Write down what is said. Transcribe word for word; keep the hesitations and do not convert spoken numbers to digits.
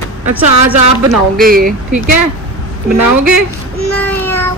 अच्छा आज आप बनाओगे ये, ठीक है? बनाओगे? नहीं।